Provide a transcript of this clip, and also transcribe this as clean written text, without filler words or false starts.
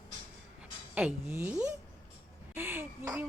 Eh, ini.